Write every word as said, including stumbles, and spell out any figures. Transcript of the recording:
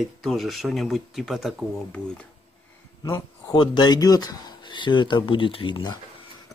Тоже что-нибудь типа такого будет. Ну, ход дойдет, все это будет видно.